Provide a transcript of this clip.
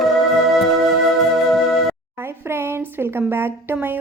Hi friends, welcome back to my.